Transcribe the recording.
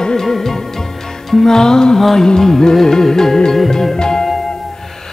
남아있네.